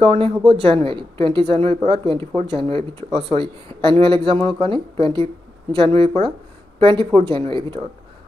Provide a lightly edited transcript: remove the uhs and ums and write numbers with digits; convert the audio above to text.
কাৰণে হ'ব জানুৱাৰী, 20 জানুৱাৰীৰ পৰা 24 জানুৱাৰীৰ ভিতৰত, চৰি, এনুৱেল এক্সামৰ কাৰণে 20 জানুৱাৰীৰ পৰা 24 জানুৱাৰীৰ ভিতৰত।